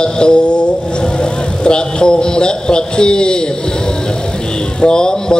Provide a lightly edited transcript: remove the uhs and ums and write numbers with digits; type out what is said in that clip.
ตู กระทงและประทีป พร้อมบ